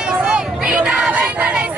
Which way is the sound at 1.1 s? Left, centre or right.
Right.